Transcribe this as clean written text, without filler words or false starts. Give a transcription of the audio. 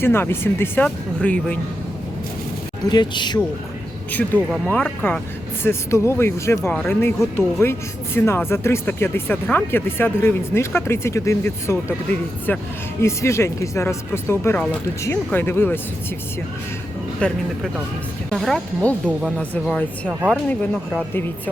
Ціна 80 гривень. Бурячок. Чудова марка. Це столовий вже варений, готовий. Ціна за 350 грам 50 гривень, знижка 31%. Дивіться. І свіженький, зараз просто обирала тут жінка і дивилась ці всі терміни придатності. Виноград Молдова називається. Гарний виноград, дивіться.